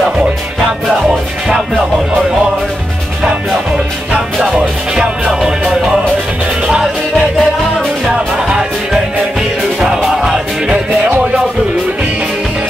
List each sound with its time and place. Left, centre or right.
0.8 s music: centre
4.6 s music: centre
8.5 s music: centre